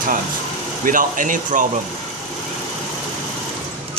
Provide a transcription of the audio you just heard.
Times without any problem.